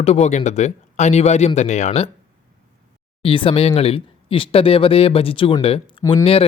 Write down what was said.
പോകേണ്ടത് അനിവാര്യം തന്നെയാണ്. ഈ സമയങ്ങളിൽ ഇഷ്ടദേവതയെ ഭജിച്ചുകൊണ്ട് മുന്നേറേണ്ടത്.